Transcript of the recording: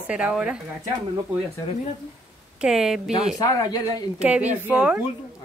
Hacer ahora. Agacharme, no podía hacer eso. Que Danzar ayer intenté aquí en el culto.